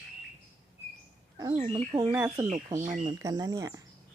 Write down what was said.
เอ้ามันคงน่าสนุกของมันเหมือนกันนะเนี่ย